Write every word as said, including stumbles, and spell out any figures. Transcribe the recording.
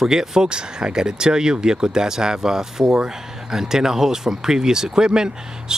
Forget, folks, I gotta tell you, vehicle does have uh, four antenna holes from previous equipment.